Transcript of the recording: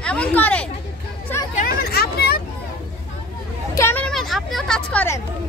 এমন করে। ক্যামেরাম্যান আপনিও টাচ করেন।